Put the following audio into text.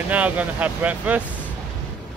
We're now going to have breakfast.